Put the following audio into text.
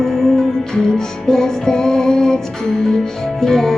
Górki, miasteczki.